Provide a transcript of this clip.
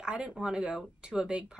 I didn't want to go to a big party.